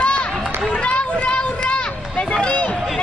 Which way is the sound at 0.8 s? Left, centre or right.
Left.